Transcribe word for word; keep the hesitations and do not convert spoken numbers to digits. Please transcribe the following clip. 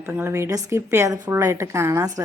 അപ്പോൾ നിങ്ങൾ video skip ചെയ്യാതെ ഫുള്ളായിട്ട് കാണാൻ.